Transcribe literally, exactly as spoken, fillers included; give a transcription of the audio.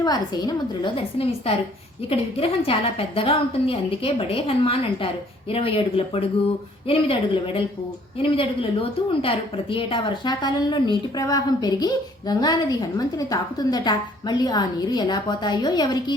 వారు శయన ముద్రలో దర్శనమిస్తారు. ఇక్కడ విగ్రహం చాలా పెద్దగా ఉంటుంది. అందుకే బడే హనుమాన్ అంటారు. ఇరవై అడుగుల పొడుగు, ఎనిమిది అడుగుల వెడల్పు, ఎనిమిది అడుగుల లోతు ఉంటారు. ప్రతి ఏటా వర్షాకాలంలో నీటి ప్రవాహం పెరిగి గంగానది హనుమంతుని తాకుతుందట. మళ్ళీ ఆ నీరు ఎలా పోతాయో ఎవరికీ.